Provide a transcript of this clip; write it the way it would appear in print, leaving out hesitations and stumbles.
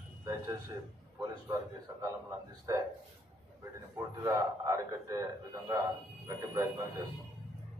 దయచేసి పోలీసు వారికి సకాలంలో అందిస్తే వీటిని పూర్తిగా అరికట్టే విధంగా గట్టి ప్రయత్నాలు చేస్తాం.